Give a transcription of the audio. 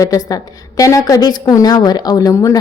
असतात. त्यांना कधीच कोणावर अवलंबून.